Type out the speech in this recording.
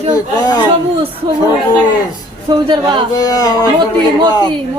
সবুজ সবুজ সবুজের বা মতি মতি।